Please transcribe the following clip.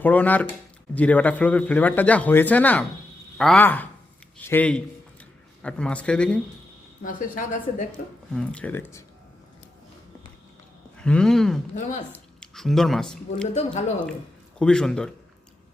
ফোড়ন আর জিরে বাটা ফ্লেভারটা যা হয়েছে না, আহ সেই। একটু মাছ খেয়ে দেখি। মাছের স্বাদ আছে দেখ তো। খেয়ে দেখছি। ভালো মাছ। সুন্দর মাছ। বললো তো ভালো হবে। খুবই সুন্দর।